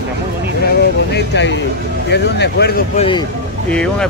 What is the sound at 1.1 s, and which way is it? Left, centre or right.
Speech, left.